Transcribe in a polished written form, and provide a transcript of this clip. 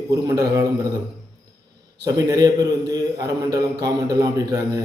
ஒரு மண்டல காலம் விரதம். சாமி, நிறைய பேர் வந்து அரைமண்டலம் காமண்டலம் அப்படின்றாங்க.